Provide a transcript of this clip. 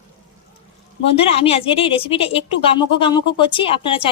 বন্ধুরা, আমি আজকের এই রেসিপিটা একটু গামোকো গামোকো করছি, আপনারা।